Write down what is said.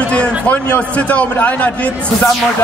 Mit den Freunden hier aus Zittau, mit allen Athleten zusammen heute.